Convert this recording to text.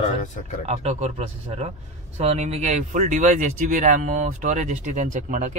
Sir, correct. Octa core processor. So ನಿಮಗೆ full device ಎಷ್ಟು GB RAM, storage ಎಷ್ಟಿದೆ ಅಂತ ಚೆಕ್ ಮಾಡೋಕ್ಕೆ.